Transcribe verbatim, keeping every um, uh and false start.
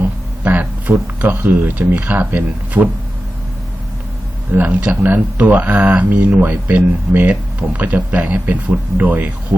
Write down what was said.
แปด ฟุตก็คือจะมีค่าเป็นฟุต หลังจากนั้นตัว r มีหน่วยเป็นเมตร ผมก็จะแปลงให้เป็นฟุตโดยคูณ